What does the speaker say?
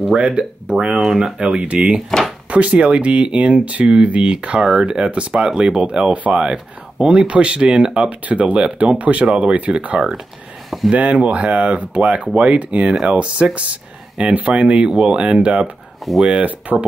Red brown LED. Push the LED into the card at the spot labeled L5. Only push it in up to the lip. Don't push it all the way through the card. Then we'll have black white in L6, and finally we'll end up with purple.